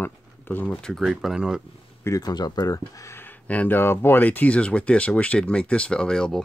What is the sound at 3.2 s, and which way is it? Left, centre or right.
Speech, left.